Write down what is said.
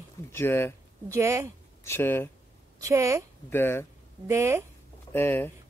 C. C. Ç. Ç. D. D. E.